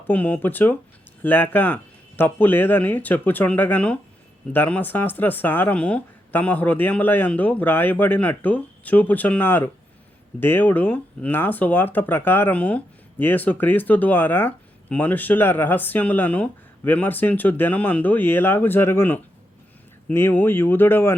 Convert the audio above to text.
మోపుచు లేక తప్పు లేదని చెప్పుచుండగను ధర్మశాస్త్ర సారము తమ హృదయములయందు వ్రాయబడినట్టు చూపుచున్నారు. దేవుడు నా సువార్త ప్రకారము యేసుక్రీస్తు ద్వారా మనుష్యుల రహస్యములను విమర్శించు దినమందు ఏలాగు జరుగును. నీవు యూదుడవని.